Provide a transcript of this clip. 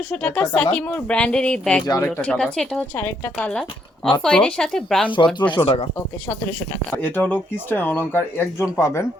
টাকা সাকিমুর ব্র্যান্ডের এই ব্যাগগুলো, ঠিক আছে। এটা হচ্ছে আরেকটা কালার, অফ হোয়াইটের সাথে ব্রাউন। 1700 টাকা। ওকে, 1700 টাকা। এটা হলো ক্রিস্টাল অলংকার, একজন পাবেন।